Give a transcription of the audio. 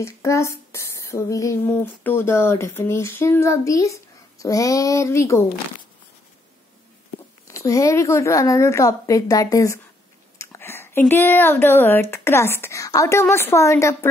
Crust. So we'll move to the definitions of these. So here we go. So here we go to another topic, that is interior of the earth, crust. Outermost point.